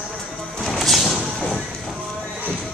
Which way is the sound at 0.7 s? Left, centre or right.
Centre.